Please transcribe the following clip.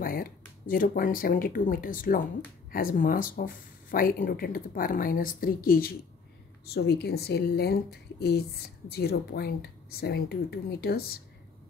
Wire 0.72 meters long has mass of 5 into 10 to the power minus 3 kg. So we can say length is 0.722 meters.